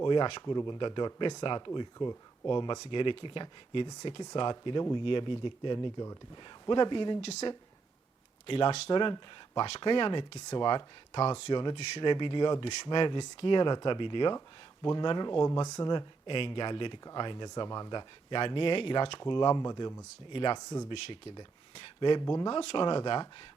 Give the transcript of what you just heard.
O yaş grubunda 4-5 saat uyku olması gerekirken 7-8 saat bile uyuyabildiklerini gördük. Bu da birincisi. İlaçların başka yan etkisi var. Tansiyonu düşürebiliyor, düşme riski yaratabiliyor. Bunların olmasını engelledik aynı zamanda. Yani niye? İlaç kullanmadığımız için, ilaçsız bir şekilde. Ve bundan sonra da